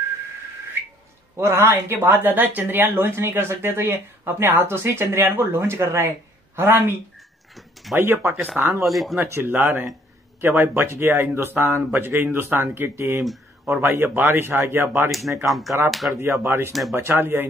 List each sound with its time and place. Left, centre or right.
1.3 s speech: right
7.5 s a sound: centre
8.5 s speech: right
8.8 s speech: centre
9.1 s speech: right
15.0 s speech: centre
16.2 s speech: right